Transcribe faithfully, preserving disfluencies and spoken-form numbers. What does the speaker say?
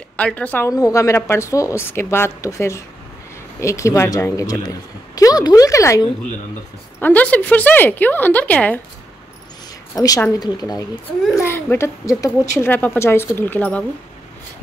Ultrasound होगा मेरा परसों, उसके बाद तो फिर एक ही बार जाएंगे। जब क्यों धुल के लाई हूँ अंदर से, अंदर से फिर से क्यों, अंदर क्या है? अभी शानवी धुल के लाएगी। बेटा जब तक वो छिल रहा है पापा जाओ इसको धुल के ला बाबू।